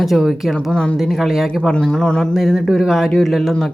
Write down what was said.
ചോദിക്കുകയാണ്. അപ്പോൾ നന്ദിനി കളിയാക്കി പറഞ്ഞു, നിങ്ങൾ ഉണർന്നിരുന്നിട്ട് ഒരു കാര്യമില്ലല്ലോ എന്നൊക്കെ.